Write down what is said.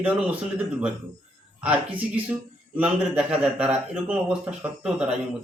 এটা হলো মুসল্লিদের দুর্ভাগ্য। আর কিছু কিছু ইমামদের দেখা যায় তারা এরকম অবস্থা সত্ত্বেও তারা ইমামতি।